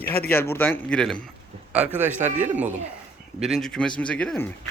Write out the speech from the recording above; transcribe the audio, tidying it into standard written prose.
Hadi gel buradan girelim. Arkadaşlar diyelim mi oğlum? Birinci kümesimize girelim mi?